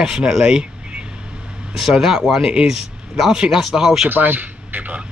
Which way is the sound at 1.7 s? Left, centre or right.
Centre.